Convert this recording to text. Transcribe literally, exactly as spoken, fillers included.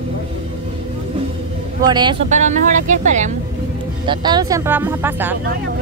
Por eso, pero mejor aquí esperemos. Total, siempre vamos a pasar.